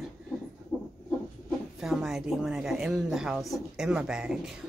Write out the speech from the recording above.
Found my ID when I got in the house, in my bag.